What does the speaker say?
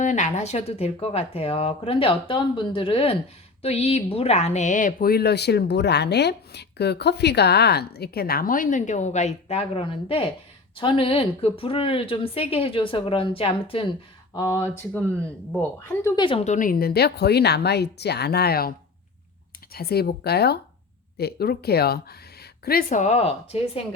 안 하셔도 될 것 같아요. 그런데 어떤 분들은 또 이 물 안에, 보일러실 물 안에 그 커피가 이렇게 남아 있는 경우가 있다 그러는데, 저는 그 불을 좀 세게 해줘서 그런지 아무튼 지금 뭐 한두 개 정도는 있는데요. 거의 남아 있지 않아요. 자세히 볼까요? 네, 이렇게요. 그래서 제 생각